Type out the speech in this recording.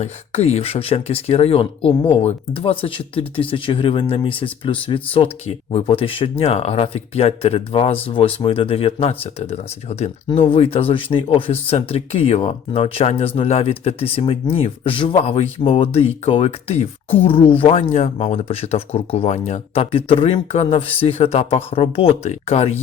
Київ, Шевченківський район, умови: 24 тисячі гривень на місяць плюс відсотки, виплати щодня, графік 5-2 з 8 до 19, 11 годин. Новий та зручний офіс в центрі Києва, навчання з нуля від 5-7 днів, жвавий молодий колектив, курування, мало не прочитав куркування, та підтримка на всіх етапах роботи, кар'єра.